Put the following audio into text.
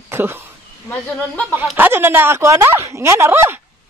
Ko. Masunod ma baka Ato na na ako ana. Nga na ra.